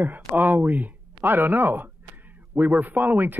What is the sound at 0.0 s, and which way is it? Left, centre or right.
Speech, right.